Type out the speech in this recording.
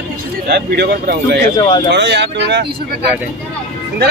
यार video call पर आऊंगा यार। छोड़ो यार तुम ना।